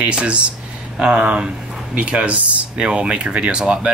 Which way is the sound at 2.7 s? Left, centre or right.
Right.